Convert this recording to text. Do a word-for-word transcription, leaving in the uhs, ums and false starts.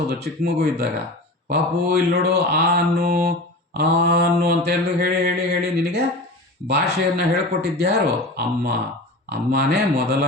ಚಿಕ್ಕ ಮಗು ಇದ್ದಾಗ, ಪಾಪು ಇಲ್ಲಿ ನೋಡು, ಆ ಅನ್ನು ಆ ಅನ್ನು ಅಂತ ಎಲ್ಲ ಹೇಳಿ ಹೇಳಿ ಹೇಳಿ ನಿನಗೆ ಭಾಷೆಯನ್ನು ಹೇಳ್ಕೊಟ್ಟಿದ್ಯಾರು? ಅಮ್ಮ. ಅಮ್ಮನೇ ಮೊದಲ.